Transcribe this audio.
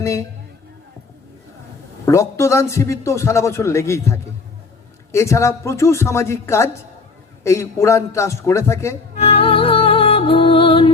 রক্তদান শিবির তো সারা বছর লেগেই থাকে। এছাড়া প্রচুর সামাজিক কাজ এই উড়ান ট্রাস্ট করে থাকে।